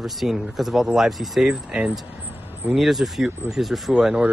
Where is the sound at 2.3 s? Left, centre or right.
Right.